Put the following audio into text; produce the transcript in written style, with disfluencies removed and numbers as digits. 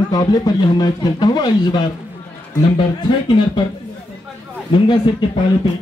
मुकाबले पर यह मैच खेलता हुआ इस बार नंबर 6 किनार पर मुनगासेर के पाले पे।